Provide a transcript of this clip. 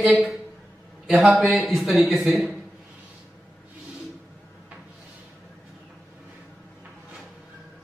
एक यहाँ पे इस तरीके से।